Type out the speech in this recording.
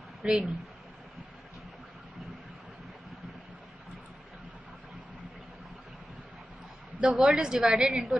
Rainy. The world is divided into